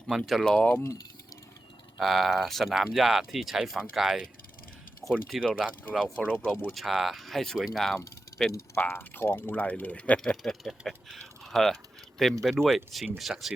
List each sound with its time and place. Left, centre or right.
0.2 s speech: centre
2.0 s speech: centre
5.3 s speech: centre
6.0 s speech: centre
6.5 s speech: left
6.7 s speech: centre
8.5 s speech: left; by 10.3 s centre
10.4 s speech: centre